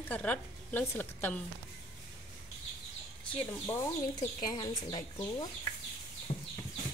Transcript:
ការ៉ុត និងស្លឹកខ្ទឹម។ ជាដំបូងយើងធ្វើការហាន់សណ្តែកគួរ។